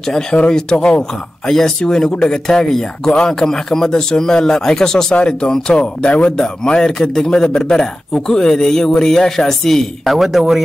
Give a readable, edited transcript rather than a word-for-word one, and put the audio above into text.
Jecel xoriyata qowlka ayaa si weyn ugu dhagataagaya go'aanka maxkamadda Somaliland ay ka soo saari doonto dacwadda maayarka degmada Berbera uu ku eedeeyey wariyaashaasi. Dacwadda.